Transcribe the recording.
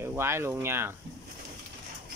Quái luôn nha.